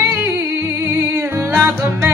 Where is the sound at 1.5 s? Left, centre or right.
Right.